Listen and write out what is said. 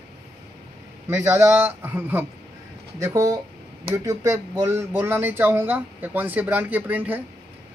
मैं ज़्यादा देखो यूट्यूब पे बोलना नहीं चाहूँगा कि कौन सी ब्रांड की प्रिंट है।